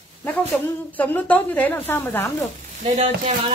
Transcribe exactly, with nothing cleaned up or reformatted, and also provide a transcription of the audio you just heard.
Nó không chống chống nước tốt như thế làm sao mà dám được. Lên đơn cho em.